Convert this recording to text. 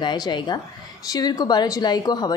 लगाया जाएगा। शिविर को 12 जुलाई को हवन।